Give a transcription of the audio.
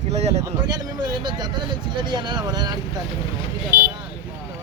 అప్పటికైనా మేము జతలో నేను చిల్లది అన్నా మా నాయన అడుగుతాను.